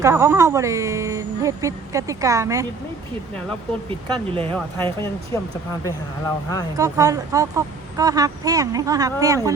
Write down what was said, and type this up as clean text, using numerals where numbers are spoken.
ก็ของเฮาบ่ได้เฮ็ดผิดกติกาแหม ผิดไม่ผิดเนี่ยเราโดนปิดกั้นอยู่แล้วอ่ะไทยเขายังเชื่อมสะพานไปหาเราห้าแห่ง ก็เขาก็ฮักแพงไงเขาฮักแพงคน